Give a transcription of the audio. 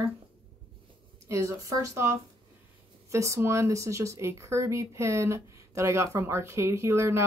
Is first off, this one. This is just a Kirby pin that I got from Arcade Healer. Now,